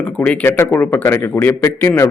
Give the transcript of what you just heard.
இருக்கக்கூடிய கெட்ட கொழுப்பை கரைக்கக்கூடிய பெக்டின்.